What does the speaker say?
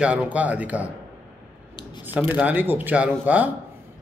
का अधिकार, संवैधानिक उपचारों का।